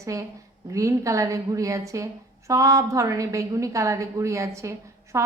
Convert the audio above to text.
Green কালারের ঘুড়ি আছে, সব ধরনের বেগুনি কালারের ঘুড়ি আছে। সব।